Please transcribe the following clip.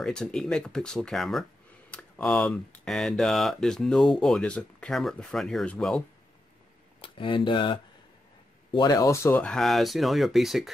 It's an 8 megapixel camera. There's no, oh, there's a camera at the front here as well. And what it also has, you know, your basic